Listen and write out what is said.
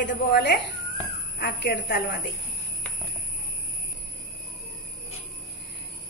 ഇതുപോലെ ആക്കിയെടുത്താൽ മതി.